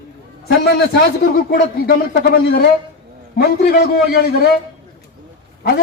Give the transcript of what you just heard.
ಸನ್ಮಾನ್ಯ ಶಾಸಕರಿಗೂ ಕೂಡ ಗಮನಕ್ಕೆ ತಗೊಂಡ್ಬಂದಿದ್ದಾರೆ, ಮಂತ್ರಿಗಳಿಗೂ ಹೋಗಿ ಹೇಳಿದ್ದಾರೆ. ಅದೇ.